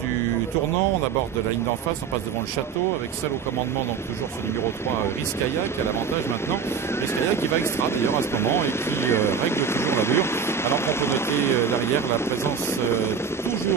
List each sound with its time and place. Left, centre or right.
7.2 s speech: left